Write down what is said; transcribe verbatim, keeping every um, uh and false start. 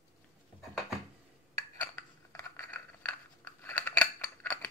(no speech)